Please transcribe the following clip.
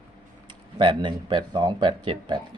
81 82 87 8